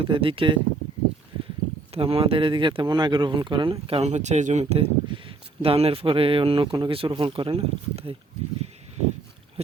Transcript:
এদিকে তো আমাদের এদিকে তেমন আগে রোপণ করে না, কারণ হচ্ছে এই জমিতে ধানের পরে অন্য কোনো কিছু রোপণ করে না, তাই।